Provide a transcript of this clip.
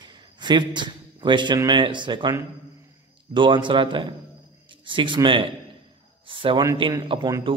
Fifth question में second 2 answer आता है। सिक्स में 17/2।